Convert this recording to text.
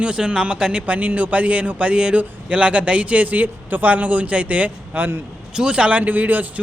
News నమ్మకాన్ని 12, 15, 17 ఇలాగ దయచేసి తుఫాన్ల గురించి అయితే చూసి అలాంటి వీడియోస్.